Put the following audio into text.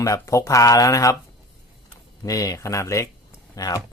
แบบพกพาแล้วนะครับ นี่ขนาดเล็กนะครับ